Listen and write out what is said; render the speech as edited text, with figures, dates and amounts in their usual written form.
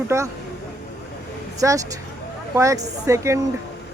Just কয়েক second.